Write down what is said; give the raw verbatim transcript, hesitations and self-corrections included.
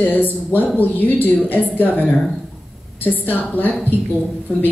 Is what will you do as governor to stop black people from being